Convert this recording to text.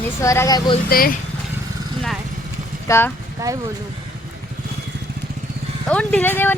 आणि स्वरा काय बोलते? नाही. का? काय बोलू? तोंड दिलं देवाने.